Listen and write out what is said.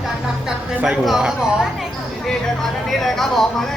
ไส้อั่วครับ นี่เชิญมาทางนี้เลยครับผมมาเลย